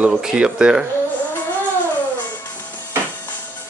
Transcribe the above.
Little key up there.